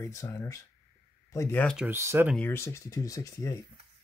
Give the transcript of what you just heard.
Signers. Played the Astros 7 years, 62 to 68.